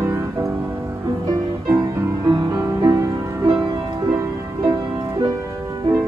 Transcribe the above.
(no speech)